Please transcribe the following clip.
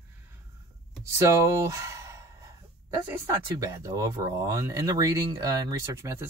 So it's not too bad though overall. And the reading and research methods.